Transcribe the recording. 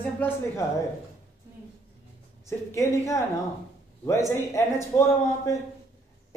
Plus लिखा है, सिर्फ के लिखा है ना। वैसे ही NH4 है वहां पे।